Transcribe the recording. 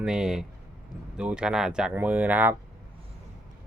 นี่ ดูขนาดจากมือนะครับ